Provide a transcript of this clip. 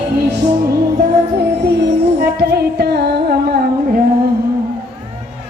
কি সুন্দর দিন কাটাইতাম আমরা।